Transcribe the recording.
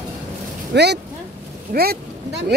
Wait! Wait!